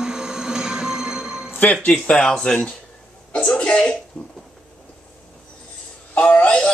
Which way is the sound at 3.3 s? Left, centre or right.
Centre.